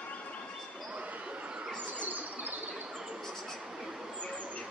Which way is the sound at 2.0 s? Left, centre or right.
Right.